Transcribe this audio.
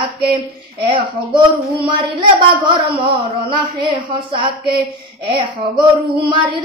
100 গৰু মাৰিলে বাঘৰ মৰণ আহে সঁচাকে, 100 গৰু মাৰিলে।